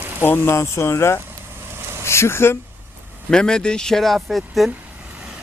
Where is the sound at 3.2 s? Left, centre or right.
Centre.